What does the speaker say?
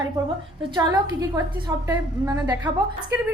শাড়ি পরবো। তো চলো কি কি করছি সবটাই মানে দেখাবো আজকের।